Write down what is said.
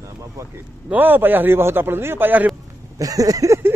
Nada más por aquí. No, para allá arriba, está prendido, para allá arriba.